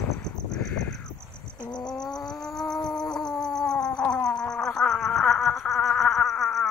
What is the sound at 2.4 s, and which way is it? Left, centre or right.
Cat, centre.